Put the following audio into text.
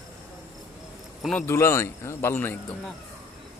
কোনো ধুলা নাই, হ্যাঁ, বালু নাই একদম। না।